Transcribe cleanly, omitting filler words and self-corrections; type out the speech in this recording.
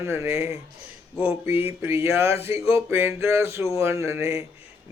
Gopi Priya Shri Gopendra સુવનને.